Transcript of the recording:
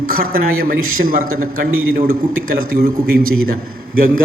ദുഃഖാർത്തനായ മനുഷ്യൻ വാർക്കുന്ന കണ്ണീരിനോട് കൂട്ടിക്കലർത്തി ഒഴുക്കുകയും ചെയ്ത ഗംഗാ.